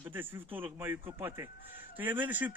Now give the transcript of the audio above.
Бо десь вівторок маю копати. То я вирішив.